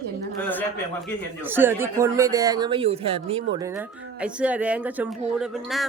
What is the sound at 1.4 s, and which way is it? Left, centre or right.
Speech, centre.